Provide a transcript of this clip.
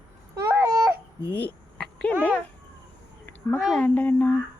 ഈ അക്കല്ലേ നമുക്ക് വേണ്ട കണ്ണാ.